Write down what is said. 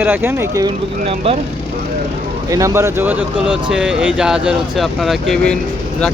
রাখেন এই cabin booking number, এই নাম্বারে যোগাযোগ করলে হচ্ছে এই জাহাজের হচ্ছে আপনারা কেবিন।